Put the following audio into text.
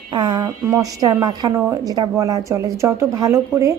মশলার মাখানো যেটা বলা চলে। যত ভালো করে।